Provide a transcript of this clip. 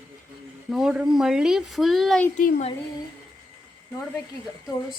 ನೋಡ್ರಿ, ಮಳ್ಳಿ ಫುಲ್ ಐತಿ ಮಳಿ. ನೋಡ್ಬೇಕೀಗ ತೋಳು.